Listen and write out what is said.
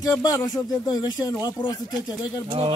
Бар, ошол жерде решение, вопросу чечет. Эгер булар.